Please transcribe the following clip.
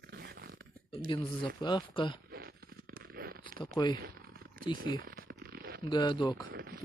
Бензозаправка. Такой тихий городок.